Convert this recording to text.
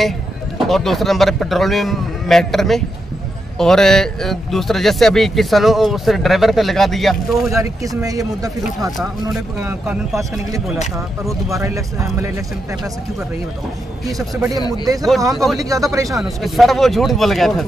और दूसरा number petroleum matter में, और दूसरा जैसे अभी किसानों उस ड्राइवर पे लगा दिया। 2021 में ये मुद्दा फिर उठा था, उन्होंने कानून पास करने के लिए बोला था, पर वो दोबारा इलेक्शन मतलब इलेक्शन टाइम ऐसा क्यों कर रही है बताओ? ये सबसे बड़े मुद्दे सर, आम पब्लिक ज्यादा परेशान है उसके। सर वो झूठ बोल गया था।